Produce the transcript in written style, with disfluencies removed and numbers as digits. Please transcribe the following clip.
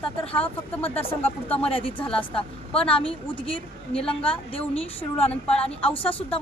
तर हा फक्त मतदारसंघापुरता मर्यादित झाला असता, पण आम्ही उदगीर, निलंगा, देवणी, शिरूर अनंतपाळ आणि औसासुद्धा.